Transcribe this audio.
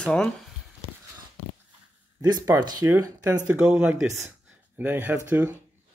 On, this part here tends to go like this, and then you have to